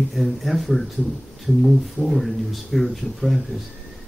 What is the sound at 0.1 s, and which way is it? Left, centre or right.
Speech, centre.